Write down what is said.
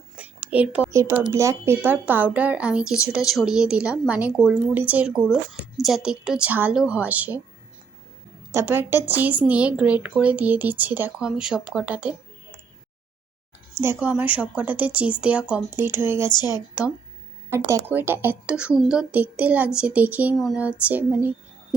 এরপর black pepper powder আমি কিছুটা ছড়িয়ে দিলাম, মানে গোলমরিচের গুঁড়ো, যাতে একটু ঝালও আসে। তারপর একটা চিজ নিয়ে গ্রেট করে দিয়ে দিচ্ছি। দেখো আমি সব কটাতে, দেখো আমার সব কটাতে চিজ দেওয়া কমপ্লিট হয়ে গেছে একদম। আর দেখো এটা এত সুন্দর দেখতে লাগছে, দেখেই মনে হচ্ছে মানে।